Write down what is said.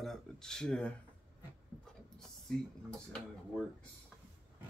Out the chair, seat, let me see how that works.